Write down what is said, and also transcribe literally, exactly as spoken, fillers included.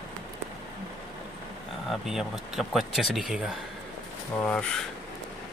अभी आपको आपको अच्छे से दिखेगा। और।